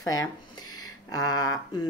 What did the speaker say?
F.